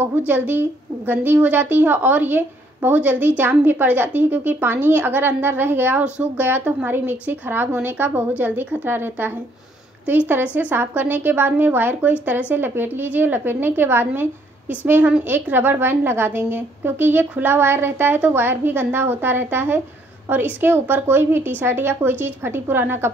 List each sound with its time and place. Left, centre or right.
0.3 s a woman's voice: right